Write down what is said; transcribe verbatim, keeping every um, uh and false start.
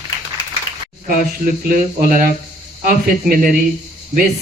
Karşılıklı olarak affetmeleri ve.